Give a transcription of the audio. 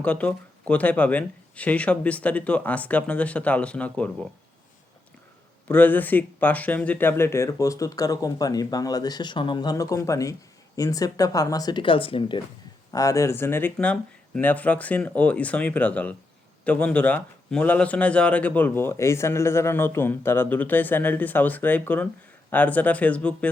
কত, কোথায় পাবেন, সেই সব বিস্তারিত আজকে আপনাদের সাথে আলোচনা করব। প্রোজেসিক 500 এমজি ট্যাবলেটের প্রস্তুতকারক কোম্পানি বাংলাদেশের স্বনামধন্য company Incepta pharmaceuticals limited, আর এর জেনেরিক নাম ন্যাপ্রক্সিন ও ইসোমিপ্রাজল। তো বন্ধুরা, মূল আলোচনায় যাওয়ার আগে বলবো, এই চ্যানেলে যারা নতুন তারা দ্রুত এই চ্যানেলটি সাবস্ক্রাইব করুন, আর যারা ফেসবুক পেজ